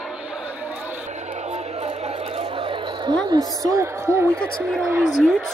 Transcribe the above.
That was so cool. We got to meet all these YouTubers.